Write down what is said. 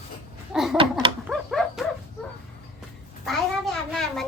ไปมาไปอาบน้ำมา